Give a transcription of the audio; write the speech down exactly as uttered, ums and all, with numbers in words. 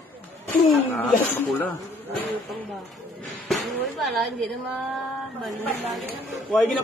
Ah, bakula. Uy, para hindi na mabalik. Why gina.